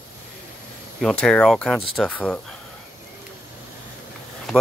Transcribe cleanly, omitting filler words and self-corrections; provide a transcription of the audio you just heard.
You're gonna tear all kinds of stuff up.